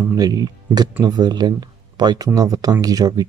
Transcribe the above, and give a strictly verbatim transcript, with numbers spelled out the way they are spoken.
Գտնվել են պայթունավտանգ իրավիճակում։